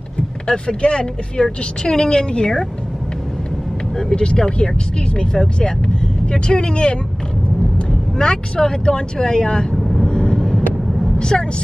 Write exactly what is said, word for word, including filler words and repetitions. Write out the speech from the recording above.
If again, if you're just tuning in here, let me just go here. Excuse me, folks. Yeah. If you're tuning in, Maxwell had gone to a uh, certain